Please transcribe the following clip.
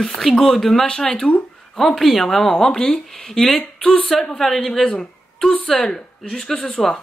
Frigo, de machin et tout, rempli, hein, vraiment rempli. Il est tout seul pour faire les livraisons. Tout seul, jusque ce soir.